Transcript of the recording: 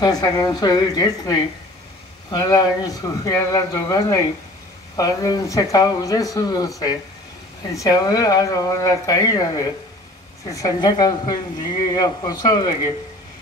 त्या सगळ्यांचा वेळ घेत नाही. मला आणि सुप्रियाला दोघांनाही पार्लमेंटचं काम उद्या सुरू होतं आहे आणि त्यामुळे आज आम्हाला काही झालं तर संध्याकाळपर्यंत दिल्लीला पोचावं लागेल.